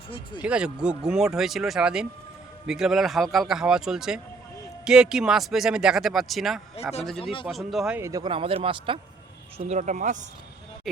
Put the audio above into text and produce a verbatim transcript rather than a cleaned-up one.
ঠিক আছে, গুমোট হয়েছিল সারাদিন। বিকেলবেলার হালকা হালকা হাওয়া চলছে। কে কি মাছ পেয়েছে আমি দেখাতে পাচ্ছি না, আপনাদের যদি পছন্দ হয় এই দেখুন আমাদের মাছটা, সুন্দর একটা মাছ।